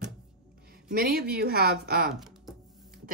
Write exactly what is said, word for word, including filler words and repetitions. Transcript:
Many of you have uh,